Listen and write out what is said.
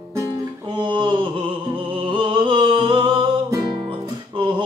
Oh, oh, oh.